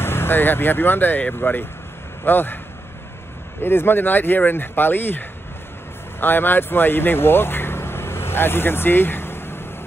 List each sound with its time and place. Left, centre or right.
0.0 s speech: left
3.6 s speech: left